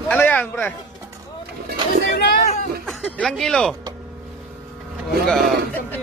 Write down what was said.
Ano yan, pre? Ilang kilo?